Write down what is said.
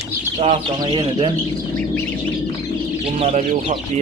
Daha sonra yeniden bunlara bir ufak bir